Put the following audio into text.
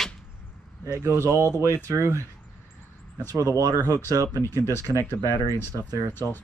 It goes all the way through. That's where the water hooks up, and you can disconnect the battery and stuff there. It's all